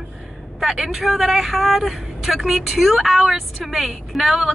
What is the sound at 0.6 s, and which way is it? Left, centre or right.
Speech, centre.